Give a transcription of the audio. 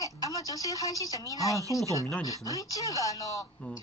あんま女性配信者見ないんですけど。そもそも見ないんですね。 VTuber の。うん。